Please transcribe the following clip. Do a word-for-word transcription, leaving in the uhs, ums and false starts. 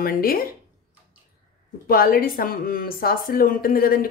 అండి. ఉప్పు already some సాసుల్లో ఉంటుంది కదండి.